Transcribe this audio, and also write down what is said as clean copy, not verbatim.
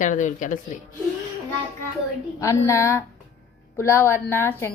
ಇವ್ರ ಕೆಲಸ ರೀ. ಅನ್ನ, ಪುಲಾವ್ ಅನ್ನ.